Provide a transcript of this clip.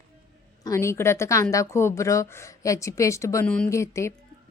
आणि इकडं आता कांदा, खोबरं याची पेस्ट बनवून घेते.